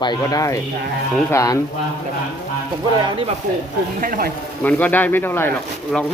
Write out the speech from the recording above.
ไปก็ได้สงสาร ผมก็เลยเอานี่มาปลูกคุมให้หน่อย มันก็ได้ไม่เท่าไหร่หรอกลอง